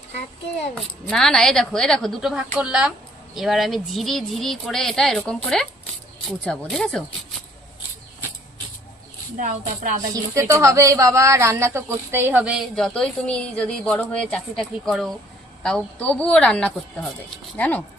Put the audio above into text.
আটকে যাবে। না না, এই দেখো, এই দেখো, দুটো ভাগ করলাম। এবার আমি ঝিরি ঝিরি করে এটা এরকম করে কুচাবো, দেখেছো? দাও, তারপর আদাগুলো শিখতে তো হবেই বাবা, রান্না তো করতেই হবে। যতই তুমি যদি বড় হয়ে চাকরি টাকরি করো, তাও তবুও রান্না করতে হবে, জানো?